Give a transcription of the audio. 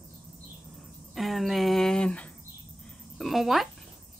And then a bit more white.